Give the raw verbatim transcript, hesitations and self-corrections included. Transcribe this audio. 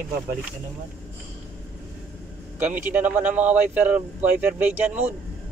Babalik na naman. Gamitin na naman ang mga wiper, wiper blade dyan, mode.